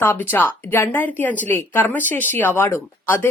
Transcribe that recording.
സ്ഥാപിച്ച 2005 കർമ്മശേഷി അവാർഡും.